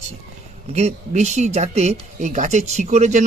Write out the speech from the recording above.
বেশি, যাতে এই গাছের শিকড়ে যেন।